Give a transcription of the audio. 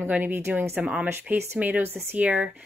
I'm going to be doing some Amish paste tomatoes this year.